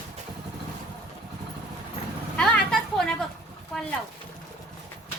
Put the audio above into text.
हा, आताच फोन आहे बघ, कॉल लाव.